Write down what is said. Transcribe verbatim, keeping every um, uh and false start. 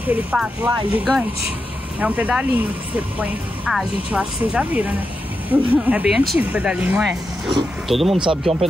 Aquele pato lá, gigante, é um pedalinho que você põe. Ah, gente, eu acho que vocês já viram, né? É bem antigo o pedalinho, não é? Todo mundo sabe que é um pedalinho.